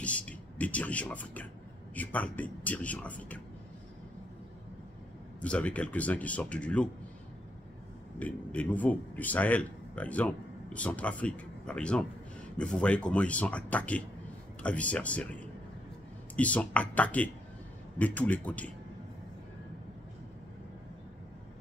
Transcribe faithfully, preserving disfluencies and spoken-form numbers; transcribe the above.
Des dirigeants africains. Je parle des dirigeants africains. Vous avez quelques-uns qui sortent du lot, des, des nouveaux, du Sahel, par exemple, de Centrafrique, par exemple. Mais vous voyez comment ils sont attaqués à viscères serrés. Ils sont attaqués de tous les côtés.